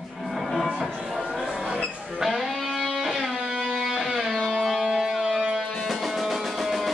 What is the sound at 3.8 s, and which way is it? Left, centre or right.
Music, centre.